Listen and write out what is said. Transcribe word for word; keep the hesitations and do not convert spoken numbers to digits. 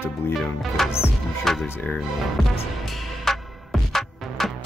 To bleed them because I'm sure there's air in the lines.